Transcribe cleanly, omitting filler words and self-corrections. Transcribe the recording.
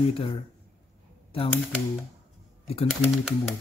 Meter down to the continuity mode.